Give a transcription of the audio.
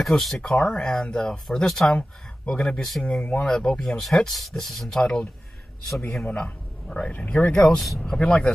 Acoustic Car, and for this time, we're going to be singing one of OPM's hits. This is entitled Sabihin Mo Na. Alright, and here it goes. Hope you like this.